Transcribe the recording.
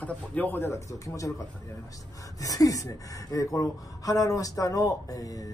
片っぽ、両方でやったらちょっと気持ち悪かったんでやめました。で、次ですね、この鼻の下の、